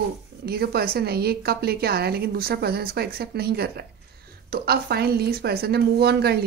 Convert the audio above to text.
ये जो पर्सन है ये कप लेके आ रहा है, लेकिन दूसरा पर्सन इसको एक्सेप्ट नहीं कर रहा है। तो अब फाइनली इस पर्सन ने मूव ऑन कर लिया।